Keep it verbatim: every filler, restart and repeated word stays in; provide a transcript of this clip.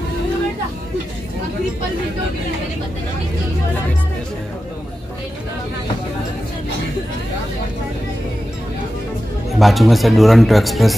बाजू में से दुरंतो एक्सप्रेस।